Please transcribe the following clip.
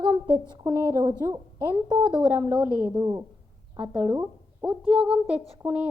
తెచ్చుకునే రోజు ఎంతో దూరంలో లేదు. అతడు ఉద్యోగం తెచ్చుకునే.